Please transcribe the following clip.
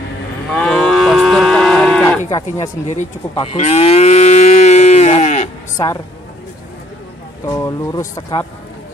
Untuk postur dari kaki-kakinya sendiri cukup bagus, terlihat besar atau lurus tegap.